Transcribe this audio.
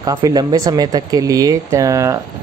काफ़ी लंबे समय तक के लिए।